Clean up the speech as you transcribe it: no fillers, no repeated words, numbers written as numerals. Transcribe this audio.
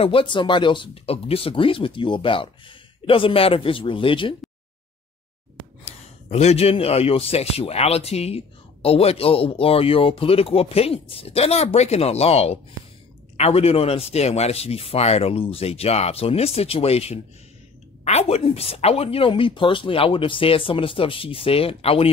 What somebody else disagrees with you about. It doesn't matter if it's religion, your sexuality, or your political opinions. If they're not breaking the law, I really don't understand why they should be fired or lose their job. So in this situation, I wouldn't, you know, me personally, I wouldn't have said some of the stuff she said. I wouldn't.